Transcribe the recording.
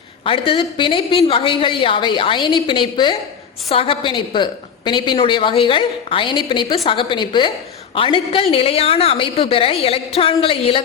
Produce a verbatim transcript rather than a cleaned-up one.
அடுத்தது பிணைப்பின் வகைகள் யாவை? அயனி பிணைப்பு, சகப்பிணைப்பு. பிணைப்பினுடைய வகைகள் அயனி பிணைப்பு, சகப்பிணைப்பு. அணுக்கள் நிலையான அமைப்பு பெற எலக்ட்ரான்களை இழ.